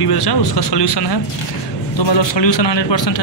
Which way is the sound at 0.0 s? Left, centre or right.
Left.